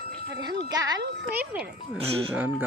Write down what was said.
আর এখন গান করে বেড়াচ্ছি। হ্যাঁ, এখন।